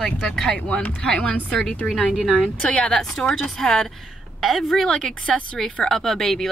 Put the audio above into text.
Like the kite one. Kite one's $33.99. So yeah, that store just had every like accessory for UPPAbaby.